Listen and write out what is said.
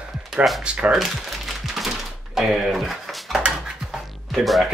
Graphics card and a bracket.